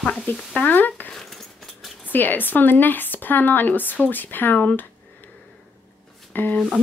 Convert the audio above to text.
Quite a big bag. So yeah, it's from the Nest Planner and it was £40. I'm